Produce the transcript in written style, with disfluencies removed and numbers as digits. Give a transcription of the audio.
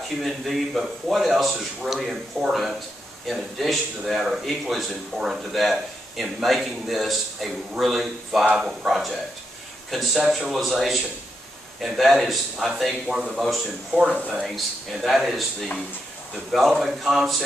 QNV, but what else is really important in addition to that, or equally as important to that, in making this a really viable project? Conceptualization. And that is, I think, one of the most important things, and that is the development concept.